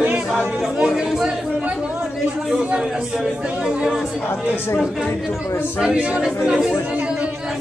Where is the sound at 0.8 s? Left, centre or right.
Centre.